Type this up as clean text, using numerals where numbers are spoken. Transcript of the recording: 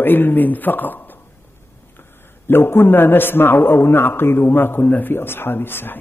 علم فقط. لو كنا نسمع أو نعقل ما كنا في أصحاب السعير.